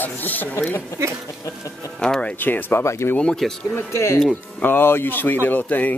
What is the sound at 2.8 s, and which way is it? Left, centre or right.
Speech, left.